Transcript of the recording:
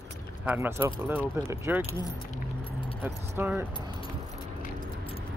Had myself a little bit of jerky at the start.